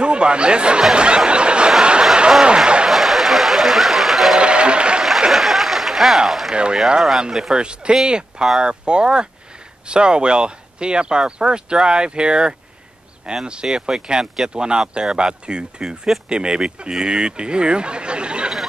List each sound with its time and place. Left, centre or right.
0.0 s speech: right
0.9 s a sound: right
2.4 s speech: right
2.9 s a sound: centre
4.4 s applause: right
5.3 s applause: centre
6.1 s speech: centre
6.5 s speech: right
7.0 s speech: centre
7.5 s speech: right